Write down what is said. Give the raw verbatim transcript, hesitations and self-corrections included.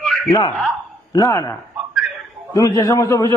না না না, তুমি যে সমস্ত অভিযোগ।